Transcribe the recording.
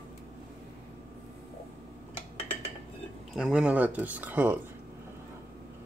I'm going to let this cook.